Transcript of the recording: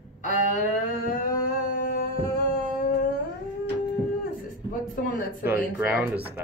What's the one that's the main ground is that.